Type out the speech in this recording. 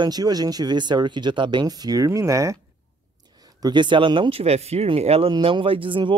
Plantio a gente vê se a orquídea tá bem firme, né? Porque se ela não tiver firme, ela não vai desenvolver.